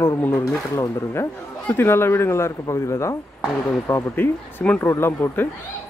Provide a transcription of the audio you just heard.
300 மீட்டரில் வந்துருங்க. சுற்றி நல்ல வீடுங்கள்லாம் இருக்க பகுதியில் தான் உங்களுக்கு அந்த ப்ராப்பர்ட்டி. சிமெண்ட் ரோடெலாம் போட்டு.